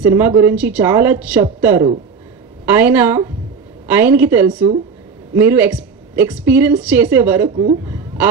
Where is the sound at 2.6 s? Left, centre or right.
Centre.